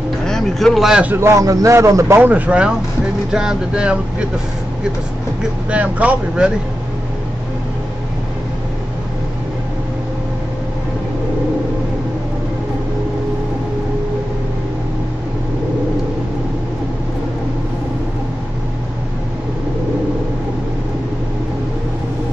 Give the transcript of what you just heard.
Damn, you could have lasted longer than that on the bonus round. Gave me time to damn get the damn coffee ready.